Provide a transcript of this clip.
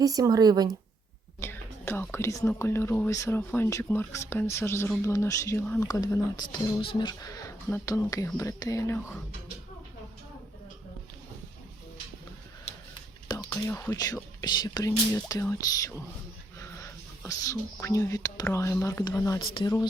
8 гривень. Так, різнокольоровий сарафанчик Марк Спенсер, зроблено Шрі-Ланка, 12 розмір, на тонких бретелях. Так, а я хочу ще приміряти оцю сукню від Primark, 12 розмір.